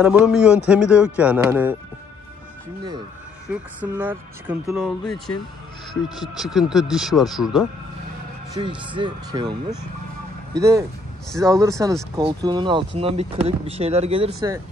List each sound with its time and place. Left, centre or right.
0.0 s speech: centre
3.4 s speech: centre
8.5 s speech: centre
10.6 s speech: centre